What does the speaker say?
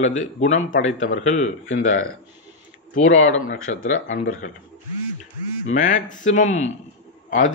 அல்லது குணம் படைத்தவர்கள் இந்த பூராடம் நட்சத்திர அன்பர்கள். மேக்சிமம்.